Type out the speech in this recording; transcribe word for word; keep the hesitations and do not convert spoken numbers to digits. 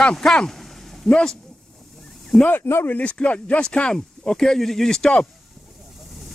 Come, come. No, no, no release clutch. Just come. Okay, you, you stop.